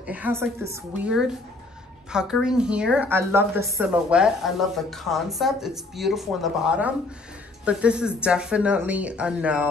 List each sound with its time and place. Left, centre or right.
0.0 s a woman's voice: centre